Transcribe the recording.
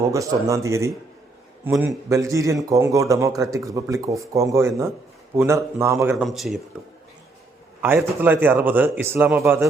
August 1-ാം തീയതി മുൻ Belgian Congo Democratic Republic of Congo എന്ന് പുനർനാമകരണം ചെയ്യപ്പെട്ടു. 1960 ഇസ്ലാമാബാദ്.